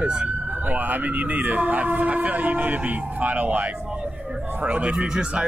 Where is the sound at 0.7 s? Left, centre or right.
Right.